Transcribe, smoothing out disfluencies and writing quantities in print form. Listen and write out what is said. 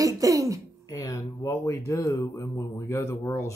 Thing. And what we do, and when we go to the World's